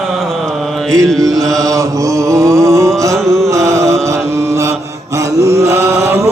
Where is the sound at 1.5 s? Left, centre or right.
Right.